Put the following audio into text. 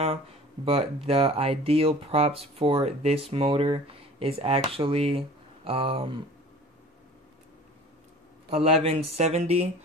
But the ideal props for this motor is actually 1170.